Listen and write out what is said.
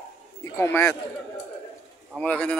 E cometa. A mulher vendendo.